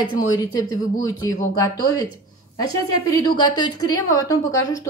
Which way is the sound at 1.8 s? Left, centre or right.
Centre.